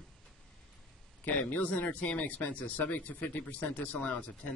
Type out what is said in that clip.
Okay, meals and entertainment expenses subject to 50% disallowance of 10.